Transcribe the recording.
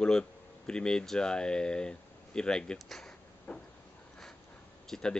Quello che primeggia è il reggae. Città dei